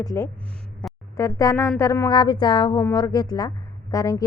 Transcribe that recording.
घेतले. तर त्यानंतर मग आबीचा होमवर्क घेतला, कारण की.